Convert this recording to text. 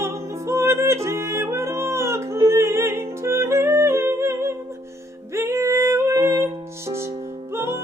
For the day when I'll cling to him, bewitched.